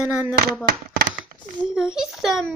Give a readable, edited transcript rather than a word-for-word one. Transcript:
Anne baba. Sizi de hiç sevmiyorum.